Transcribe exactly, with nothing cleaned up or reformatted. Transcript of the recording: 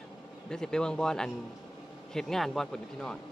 เดี๋ยวสิไปเบิ่งบ่อนอันเฮ็ดงานบ่อนพุ่นพี่น้อง.